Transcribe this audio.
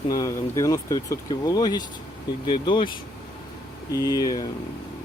На 90% вологість, йде дощ і.